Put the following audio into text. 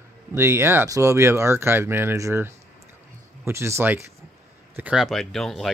The apps, well, we have Archive Manager, which is like the crap I don't like.